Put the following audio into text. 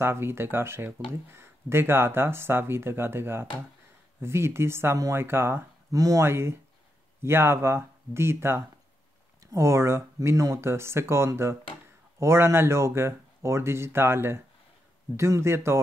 Sa vite ka shekulli, dekada, sa vite ka dekada, viti, sa muaj ka, muaji, java, dita, orë, minutë, sekondë, orë analoge, orë digjitale, 12.